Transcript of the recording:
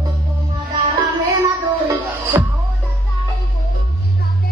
(no speech)